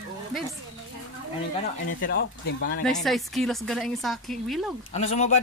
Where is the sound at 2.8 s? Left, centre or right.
Centre.